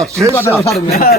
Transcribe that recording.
শেষ।